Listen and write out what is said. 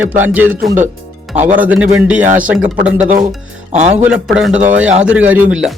Plan ചെയ്തിട്ടുണ്ട്. അവർ അതിനു വേണ്ടി ആശങ്കപ്പെടേണ്ടതോ ആകുലപ്പെടേണ്ടതോ യാതൊരു കാര്യവുമില്ല.